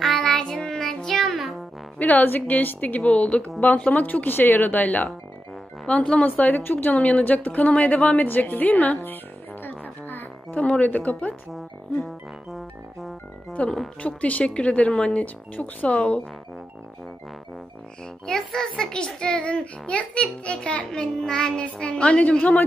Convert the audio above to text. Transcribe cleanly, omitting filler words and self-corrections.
Alacının acıyor mu? Birazcık geçti gibi olduk. Bantlamak çok işe yaradı Ela. Bantlamasaydık çok canım yanacaktı. Kanamaya devam edecekti, değil mi? Şurada da var. Tam orayı da kapat. Hı. Tamam. Çok teşekkür ederim anneciğim. Çok sağ ol. Nasıl sıkıştırdın? Nasıl dikkat etmedin anne sen? Anneciğim tam.